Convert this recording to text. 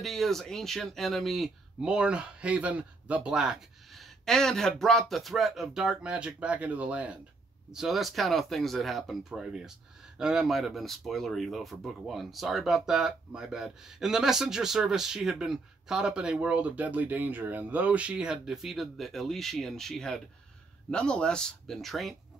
Ancient enemy, Mournhaven the Black, and had brought the threat of dark magic back into the land. So that's kind of things that happened previous. Now, that might have been spoilery, though, for book one. Sorry about that. My bad. In the messenger service, she had been caught up in a world of deadly danger, and though she had defeated the Elysian, she had nonetheless been trained.